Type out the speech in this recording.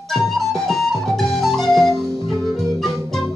(no speech)